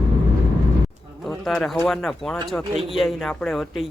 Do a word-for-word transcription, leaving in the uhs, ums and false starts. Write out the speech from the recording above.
તો અત્યારે સવારના પોણા છ થઈ ગયા છે ને આપણે વટી.